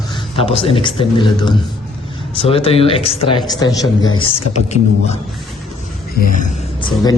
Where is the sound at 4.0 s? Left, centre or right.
Left.